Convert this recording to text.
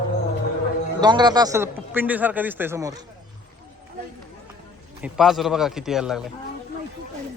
डोंगरात असं पिंडीसारखं दिसतंय समोर. हे पाच बघा किती यायला लागलंय.